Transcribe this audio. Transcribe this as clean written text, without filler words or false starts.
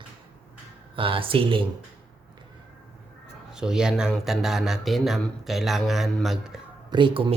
Ceiling. So yan ang tandaan natin na kailangan mag pre-commission.